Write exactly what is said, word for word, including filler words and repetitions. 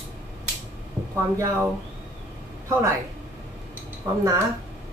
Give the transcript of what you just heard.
ความยาวเท่าไหร่ ความหนา